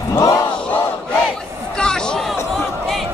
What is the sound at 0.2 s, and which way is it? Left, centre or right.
Battle cry, left.